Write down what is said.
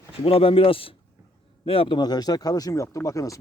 Şimdi buna ben biraz ne yaptım arkadaşlar? Karışım yaptım. Bakınız.